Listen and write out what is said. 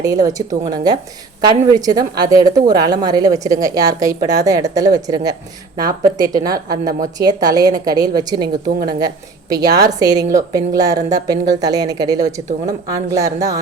அடியில் வச்சு தூங்கணுங்க. கண் விழிச்சதும் அதை எடுத்து ஒரு அலமாரியில் வச்சுடுங்க. யார் கைப்படாத இடத்துல வச்சுருங்க. 48 நாள் அந்த மொச்சையை தலையணைக்கு அடியில் வச்சு நீங்கள் தூங்கணுங்க. இப்போ யார் செய்கிறீங்களோ, பெண்களாக இருந்தால் பெண்கள் தலையணைக்கு அடியில் வச்சு தூங்கணும், ஆண்களாக இருந்தால்.